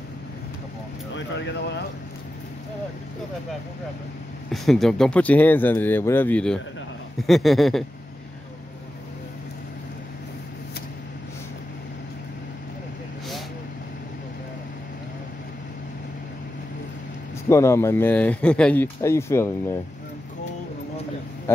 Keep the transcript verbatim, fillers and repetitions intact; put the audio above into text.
Couple on the other side. Want me to try to get that one out? No, no, just throw that back. We'll grab it. don't don't put your hands under there, whatever you do. Yeah, no. What's going on, my man? How you how you feeling, man? I'm cold and I'm hungry.